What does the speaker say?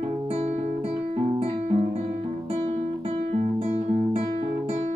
(no speech)